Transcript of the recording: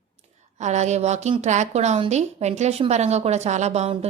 అలాగే walking track కూడా ఉంది. వెంటిలేషన్ పరంగా కూడా చాలా బాగుంటుంది.